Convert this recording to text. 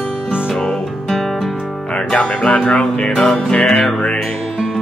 So I got me blind drunk and uncaring.